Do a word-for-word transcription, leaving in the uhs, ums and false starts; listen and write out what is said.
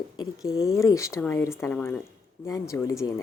എനിക്കേറെ ഇഷ്ടമായൊരു സ്ഥലമാണ് ഞാൻ ജോലി ചെയ്യുന്ന.